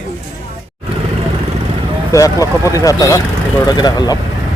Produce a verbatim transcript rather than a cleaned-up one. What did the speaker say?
তো এক লক্ষ পঁচিশ হাজার টাকা এই গরুটা কেনা ফেললাম।